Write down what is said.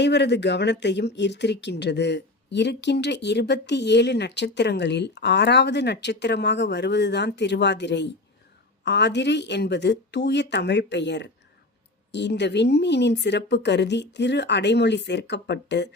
அனைவரது கவனத்தையும் ஈர்த்திருக்கின்றது. இருக்கின்ற 27 நட்சத்திரங்களில் ஆறாவது நட்சத்திரமாக வருவதுதான் திருவாதிரை. ஆதிரை என்பது தூய தமிழ் பெயர். இந்த விண்மீனின் சிறப்பு கருதி திரு அடைமொழி சேர்க்கப்பட்டு.